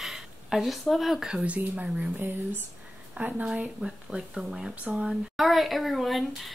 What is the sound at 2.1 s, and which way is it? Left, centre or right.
Speech, right.